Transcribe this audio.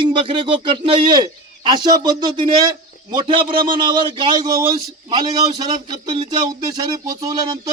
बकरे को कटना है. अशा पद्धतीने मोठ्या प्रमाणावर गाय गोवंश मालेगाव शहरात कत्तलीच्या उद्देशाने पोहोचवल्यानंतर.